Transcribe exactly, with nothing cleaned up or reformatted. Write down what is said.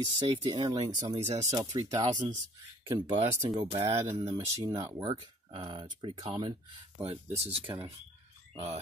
Safety interlinks on these S L three thousands can bust and go bad and the machine not work. Uh, it's pretty common, but this is kind of uh,